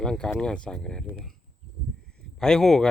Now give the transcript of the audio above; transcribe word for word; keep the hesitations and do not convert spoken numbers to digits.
ลังการงานสร้างขนาดนี้นะ ไผฮู้ก็